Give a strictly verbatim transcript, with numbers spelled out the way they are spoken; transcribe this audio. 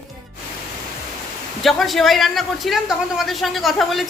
যখন সেওয়াই রান্না করছিলাম তখন তোমাদের সঙ্গে কথা বলেছি।